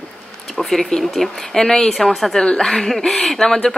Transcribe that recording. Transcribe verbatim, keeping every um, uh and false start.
Tipo fiori finti. E noi siamo state la, la maggior parte.